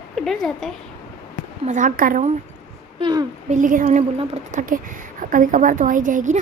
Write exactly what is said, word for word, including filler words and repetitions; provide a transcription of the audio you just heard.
डर जाता है। मजाक कर रहा हूँ मैं, बिल्ली के सामने बोलना पड़ता था कि कभी कभार तो आई जाएगी ना।